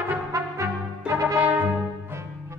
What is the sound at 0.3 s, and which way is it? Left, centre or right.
Brass instrument, right.